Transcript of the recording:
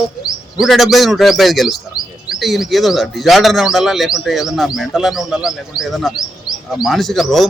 175 175 గెలుస్తారు. అంటే ఈయనకి ఏదో డిజార్డర్ ఉండాలా, లేకుంటే ఏదన్నా మెంటల్ అని ఉండాలా, లేకుంటే ఏదన్నా మానసిక రోగం.